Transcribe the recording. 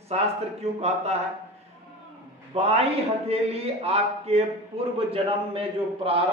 शास्त्र क्यों कहता है? बाईं हथेली आपके पूर्व जन्म में जो प्रारब्ध।